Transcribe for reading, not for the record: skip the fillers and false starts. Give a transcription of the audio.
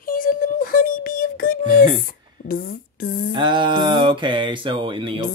He's a little honeybee of goodness. Bzz, bzz, Oh, okay. So in the